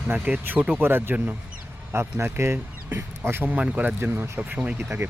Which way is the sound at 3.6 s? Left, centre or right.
Right.